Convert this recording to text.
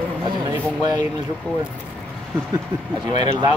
Así me dijo un güey ahí en el Chuco, güey. Así va a ir el.